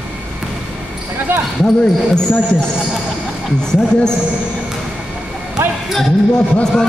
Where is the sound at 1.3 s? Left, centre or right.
Right.